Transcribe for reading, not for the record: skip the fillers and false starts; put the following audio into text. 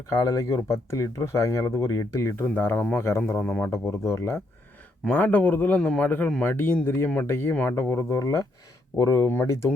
காலையிலைக்கு ஒரு 10 லிட்ரு, சாயங்காலத்துக்கு ஒரு 8 லிட்டரும் தாராளமாக கறந்துடும் அந்த மாட்டை பொறுத்தவரையில். மாட்டை பொறுத்தவரை அந்த மாடுகள் மடியும் தெரிய மாட்டேங்கி. மாட்டை பொறுத்தவரையில் ஒரு மடி.